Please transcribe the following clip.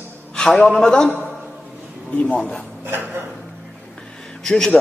Hayo nimadan? Iymondan. Uchinchidan.